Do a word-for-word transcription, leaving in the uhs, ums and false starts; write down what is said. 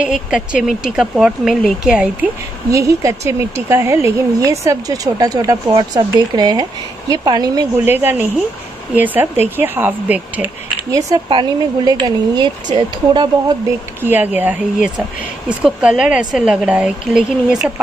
एक कच्चे मिट्टी का पॉट में लेके आई थी, यही कच्चे मिट्टी का है, लेकिन ये सब जो छोटा छोटा पॉट सब देख रहे हैं ये पानी में घुलेगा नहीं। ये सब देखिए हाफ बेक्ड है, ये सब पानी में घुलेगा नहीं, ये थोड़ा बहुत बेक्ड किया गया है ये सब। इसको कलर ऐसे लग रहा है कि, लेकिन ये सब।